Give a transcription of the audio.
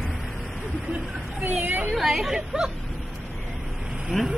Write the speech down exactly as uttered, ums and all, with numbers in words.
มีไหม หืม